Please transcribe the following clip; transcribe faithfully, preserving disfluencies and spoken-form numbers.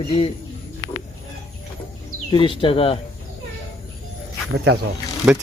তিরিশ টাকা। বেচাছো।